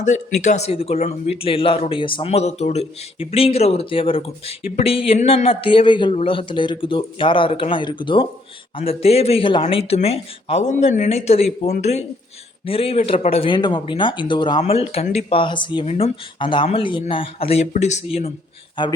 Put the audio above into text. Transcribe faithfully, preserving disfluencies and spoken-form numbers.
அது நிக்கா செய்து கொள்ளணும் வீட்டில் எல்லாருடைய சம்மதத்தோடு இப்படிங்கிற ஒரு தேவை இருக்கும். இப்படி என்னென்ன தேவைகள் உலகத்தில் இருக்குதோ, யார் யாருக்கெல்லாம் இருக்குதோ அந்த தேவைகள் அனைத்துமே அவங்க நினைத்ததை போன்று நிறைவேற்றப்பட வேண்டும் அப்படின்னா இந்த ஒரு அமல் கண்டிப்பாக செய்ய வேண்டும். அந்த அமல் என்ன, அதை எப்படி செய்யணும் அப்படி.